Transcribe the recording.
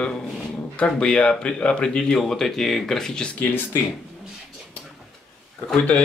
Как бы я определил вот эти графические листы? Какой-то